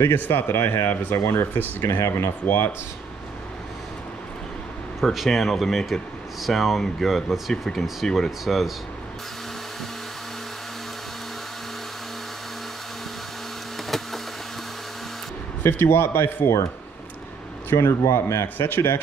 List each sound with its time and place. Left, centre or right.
0.0 s a man's voice: left
1.8 s speech: left
2.4 s a man's voice: left
5.0 s speech: centre
13.8 s insect: centre
15.6 s a man's voice: left
17.7 s speech: left